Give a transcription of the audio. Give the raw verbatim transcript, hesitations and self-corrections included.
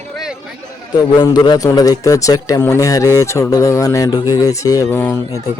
তো বন্ধুরা, তোমরা দেখতে পাচ্ছ একটা মনিহারে ছোট দোকানে ঢুকে গেছি এবং এ দেখো।